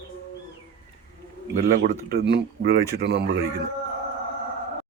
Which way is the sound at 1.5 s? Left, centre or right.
Right.